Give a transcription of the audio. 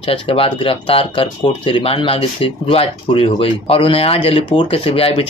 पूछताछ के बाद गिरफ्तार कर कोर्ट से रिमांड मांगी थी, जो आज पूरी हो गई और उन्हें आज अलीपुर के सीबीआई।